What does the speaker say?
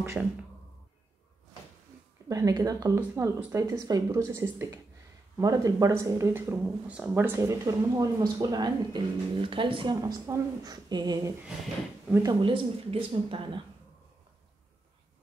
Function. يبقى إحنا كده خلصنا ال osteitis fibrosa cystica، مرض ال parathyroid hormone. ال parathyroid hormone هو المسؤول عن الكالسيوم أصلا metabolism في الجسم بتاعنا.